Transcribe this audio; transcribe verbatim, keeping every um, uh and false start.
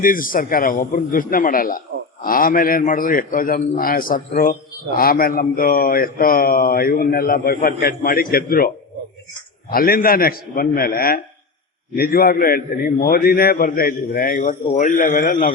ಸರ್ಕಾರ ಒಬ್ರನ್ನ ದೂಷಣೆ ಮಾಡಲ್ಲ. ಆಮೇಲೆ ಏನ್ ಮಾಡಿದ್ರು, ಎಷ್ಟೋ ಜನ ಸತ್ರು. ಆಮೇಲೆ ನಮ್ದು ಎಷ್ಟೋ ಇವನ್ನೆಲ್ಲ ಬೈಫರ್ಕೇಟ್ ಮಾಡಿ ಗೆದ್ರು. ಅಲ್ಲಿಂದ ನೆಕ್ಸ್ಟ್ ಬಂದ್ಮೇಲೆ ನಿಜವಾಗ್ಲೂ ಹೇಳ್ತೀನಿ, ಮೋದಿನೇ ಬರ್ದೇ ಇದ್ದಿದ್ರೆ ಇವತ್ತು ವರ್ಲ್ಡ್ ಲೆವೆಲ್ ನಾವು.